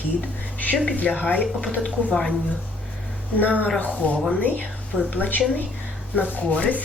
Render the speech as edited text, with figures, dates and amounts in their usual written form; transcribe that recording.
Що підлягає оподаткуванню, нарахований, виплачений на користь.